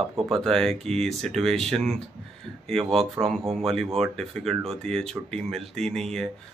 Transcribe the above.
आपको पता है कि सिचुएशन ये work from home वाली बहुत डिफ़िकल्ट होती है, छुट्टी मिलती नहीं है।